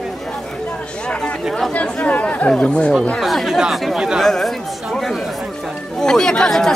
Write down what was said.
É do mel. A minha casa está.